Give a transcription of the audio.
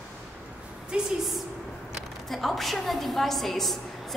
This is the optional devices.